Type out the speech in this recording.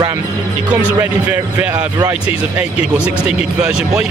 RAM. It comes already in varieties of 8 gig or 16 gig version, but you